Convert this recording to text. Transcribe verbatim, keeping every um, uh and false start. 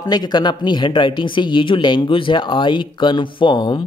आपने क्या करना, अपनी हैंड राइटिंग से ये जो लैंग्वेज है I confirm.